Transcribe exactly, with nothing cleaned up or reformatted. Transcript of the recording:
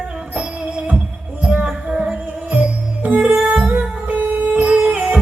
ปี อย่าให้ รักมี